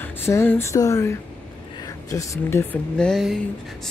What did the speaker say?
Same story, just some different names.